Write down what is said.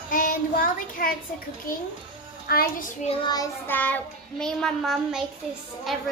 And while the carrots are cooking, I just realized that me and my mum make this every